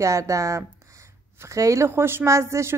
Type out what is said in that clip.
کردم. خیلی خوشمزه شد.